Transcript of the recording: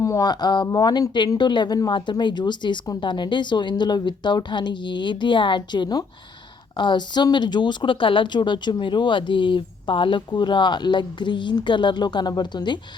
Morning 10 to 11 మాత్రమే ఈ juice తీసుకుంటానండి. సో ఇందులో వితౌట్ హనీ ఏది యాడ్ చేయను. సో మీరు జ్యూస్ కూడా కలర్ చూడొచ్చు మీరు, అది పాలకూర లైక్ గ్రీన్ కలర్లో కనబడుతుంది.